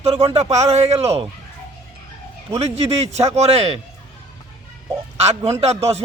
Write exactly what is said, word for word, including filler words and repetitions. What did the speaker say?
ঘন্টা পার হয়ে গেল। পুলিশ যদি ইচ্ছা করে আট ঘন্টা দশ।